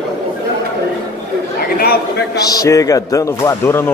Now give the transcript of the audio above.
Chega dando voadora no